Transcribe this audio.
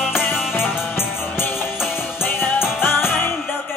Town. Make you made up mind. They'll